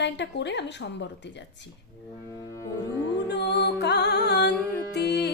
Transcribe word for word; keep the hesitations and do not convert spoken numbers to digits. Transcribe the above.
লাইনটা করে আমি সম্বরতে যাচ্ছি। অরুণ কান্তি।